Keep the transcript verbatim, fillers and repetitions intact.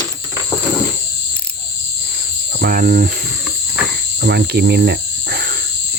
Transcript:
ประมาณ ประมาณกี่มิลเนี่ย